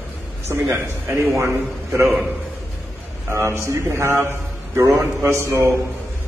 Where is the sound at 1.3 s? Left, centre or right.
Right.